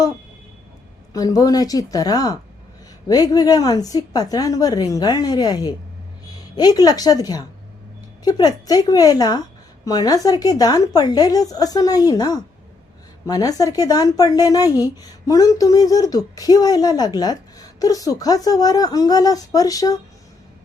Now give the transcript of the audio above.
अनुभवण्याची तरा वेगवेगळ्या मानसिक पातळ्यांवर रेंगाळणारे आहे. एक लक्षात घ्या की प्रत्येक वेळेला मनासारखे दान पडलेलंच असं नाही ना. मनासारखे दान पडले नाही म्हणून तुम्ही जर दुःखी व्हायला लागलात तर सुखाचं वारं अंगाला स्पर्श.